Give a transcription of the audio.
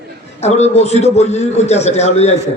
এবার মসজিদও বই কইতে আছে, টেহা লই আইছে।